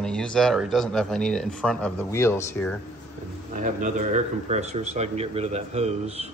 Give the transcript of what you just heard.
Going to use that, or he doesn't definitely need it in front of the wheels here. I have another air compressor so I can get rid of that hose.